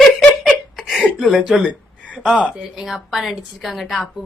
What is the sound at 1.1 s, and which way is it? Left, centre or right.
Speech, centre.